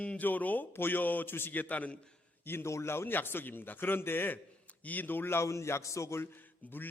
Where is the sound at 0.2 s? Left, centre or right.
Left.